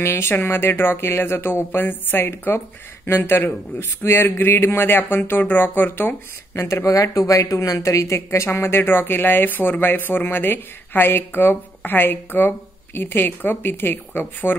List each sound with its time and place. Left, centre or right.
0.0 s speech: left
6.8 s speech: left